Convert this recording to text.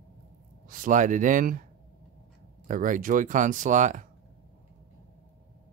Slide it in that right Joy-Con slot.